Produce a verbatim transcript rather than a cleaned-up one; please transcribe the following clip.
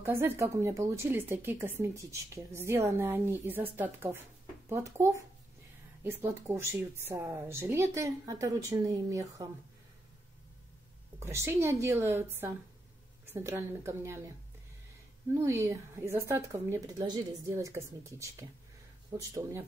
Показать, как у меня получились такие косметички. Сделаны они из остатков платков. Из платков шьются жилеты, отороченные мехом. Украшения делаются с натуральными камнями. Ну и из остатков мне предложили сделать косметички. Вот что у меня.